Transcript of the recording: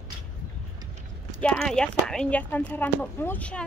Ya saben, ya están cerrando muchas.